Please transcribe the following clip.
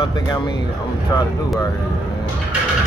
I think I mean I'm trying to do right here, man.